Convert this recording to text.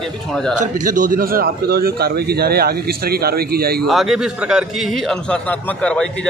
भी छोड़ा जा रहा है। सर, पिछले 2 दिनों से आपके द्वारा जो कार्रवाई की जा रही है, आगे किस तरह की कार्रवाई की जाएगी? आगे भी इस प्रकार की ही अनुशासनात्मक कार्रवाई की।